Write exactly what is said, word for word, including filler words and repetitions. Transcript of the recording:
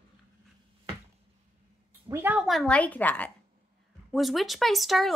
We got one like that. Was Witch by Starlight.